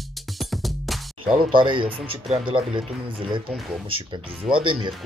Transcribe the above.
Salutare, eu sunt Ciprian de la biletulzilei.com și pentru ziua de miercuri.